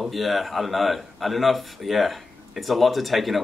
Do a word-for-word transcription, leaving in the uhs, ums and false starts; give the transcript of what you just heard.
Yeah, I don't know. I don't know if, yeah. It's a lot to take in at